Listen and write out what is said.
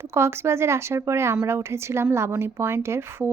তো কক্সবাজার আসার পরে আমরা উঠেছিলাম লাবণী পয়েন্টের।